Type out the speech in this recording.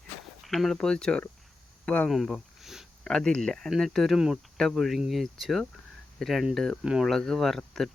നമ്മൾ പൊതിച്ചോറ് വാങ്ങുമ്പോൾ അതില്ല. എന്നിട്ടൊരു മുട്ട പുഴുങ്ങി വെച്ചു, 2 മുളക് വറുത്തിട്ടു.